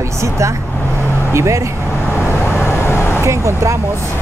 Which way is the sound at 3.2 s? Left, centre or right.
Right.